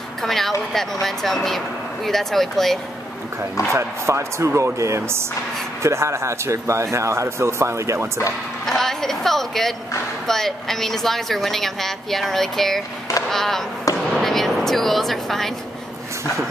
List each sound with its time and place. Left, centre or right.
0.2 s a woman's voice: centre
3.7 s speech: right
8.6 s a woman's voice: centre